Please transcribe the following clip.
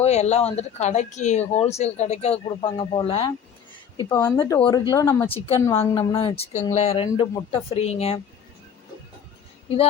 எல்லாம் வந்துட்டு கடைக்கு, ஹோல்சேல் கடைக்கு அது கொடுப்பாங்க போல். இப்போ வந்துட்டு 1 கிலோ நம்ம சிக்கன் வாங்கினோம்னா வச்சுக்கோங்களேன், 2 முட்டை ஃப்ரீங்க. இது.